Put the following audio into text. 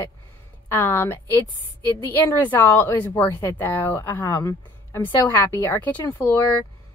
The end result was worth it though. I'm so happy. Our kitchen floor